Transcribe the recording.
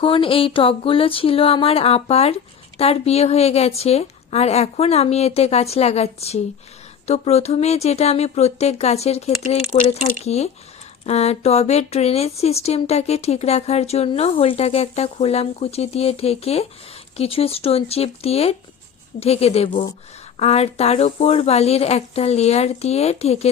এখন এই টবগুলো ছিল আমার আপার, তার বিয়ে হয়ে গেছে, আর এখন আমি এতে গাছ লাগাচ্ছি। তো প্রথমে যেটা আমি প্রত্যেক গাছের ক্ষেত্রেই করে থাকি, টবের ড্রেনেজ সিস্টেমটাকে ঠিক রাখার জন্য হোলটাকে একটা খোলাম কুচি দিয়ে ঢেকে কিছু স্টোন চিপ দিয়ে ঢেকে দেব, আর তার ওপর বালির একটা লেয়ার দিয়ে ঢেকে।